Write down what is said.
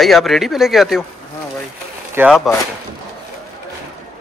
भाई आप रेडी पे लेके आते हो? हाँ भाई। क्या बात है।